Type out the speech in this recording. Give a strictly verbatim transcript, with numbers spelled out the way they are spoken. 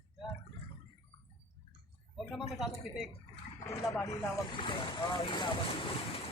Yan. Huwag naman masyadong pitik. Hila ba? Hila, huwag pitik. Oo, hila, huwag pitik.